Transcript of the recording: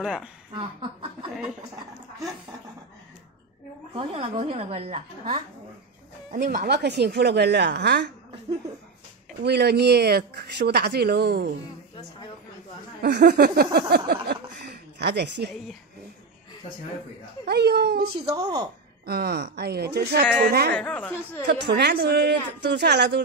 了。啊。高兴了，高兴了，乖儿啊！啊，你妈妈可辛苦了，乖儿啊！为了你受大罪喽。他在洗。哎呦。没洗澡。嗯，哎呦，这是突然，他突然都啥了都。